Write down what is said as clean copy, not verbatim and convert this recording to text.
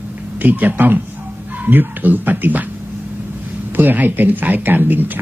ที่จะต้อง ยึดถือปฏิบัติ เพื่อให้เป็นสายการบินช